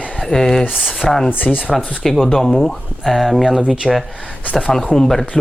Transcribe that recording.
Z Francji, z francuskiego domu, mianowicie Stefan Humbert.